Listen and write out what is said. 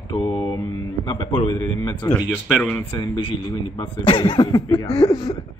Vabbè, poi lo vedrete in mezzo al video. Spero che non siete imbecilli, quindi basta che vi spiegate.